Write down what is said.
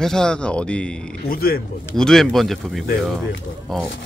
회사가 어디? 우드앤번. 우드앤번 제품이고요. 네, 우드앤번.